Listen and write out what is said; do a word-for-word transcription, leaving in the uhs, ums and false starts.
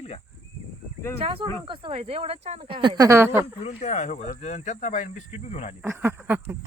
ते चहा सोडून कसं व्हायचं? एवढा चहा काय व्हायचं? फिरून फिरून त्या हो, त्यात ना बाईन बिस्किट बी घेऊन आली.